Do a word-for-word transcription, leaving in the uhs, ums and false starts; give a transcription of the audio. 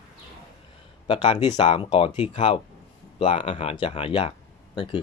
ประการที่สามก่อนที่ข้าว ปลาอาหารจะหายากนั่นคือ